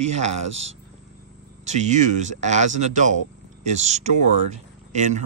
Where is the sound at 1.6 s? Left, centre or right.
Right.